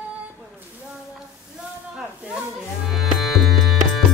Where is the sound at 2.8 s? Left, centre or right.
Centre.